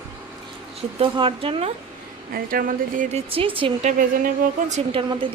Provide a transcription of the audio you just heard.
সিদ্ধ হওয়ার জন্য। আর এটার মধ্যে দিয়ে দিচ্ছি সিমটা ভেজে নেবো এখন। সিমটার মধ্যে।